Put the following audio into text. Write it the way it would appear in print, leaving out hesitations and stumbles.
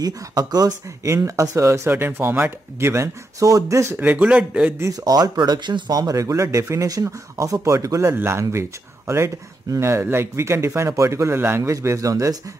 Occurs in a certain format given. So this regular, these all productions form a regular definition of a particular language. Alright, like we can define a particular language based on this.